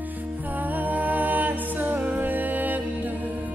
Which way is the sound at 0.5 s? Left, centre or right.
Right.